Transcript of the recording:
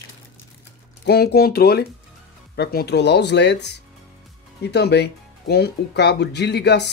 Com o controle para controlar os LEDs e também com o cabo de ligação.